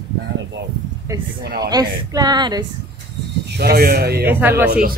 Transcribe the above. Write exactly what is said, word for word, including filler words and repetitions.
Ah, wow. Es, Es como una es claro, es, Yo ahora voy a ir a buscar es algo así. Los.